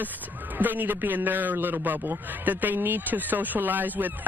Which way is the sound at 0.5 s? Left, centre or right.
Right.